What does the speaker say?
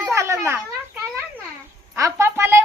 झालं ना. पप्पा लय.